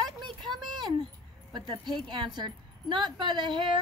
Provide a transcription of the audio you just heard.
Let me come in." But the pig answered, "Not by the hair.